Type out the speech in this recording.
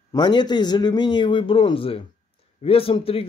Монета из алюминиевой бронзы. Весом 3